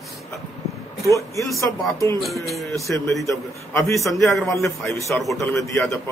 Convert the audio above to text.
तो इन सब बातों से मेरी जब अभी संजय अग्रवाल ने 5 स्टार होटल में दिया, जब।